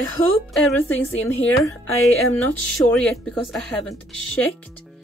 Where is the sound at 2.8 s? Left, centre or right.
Centre.